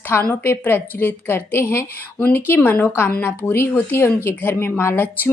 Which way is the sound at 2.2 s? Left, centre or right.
Left.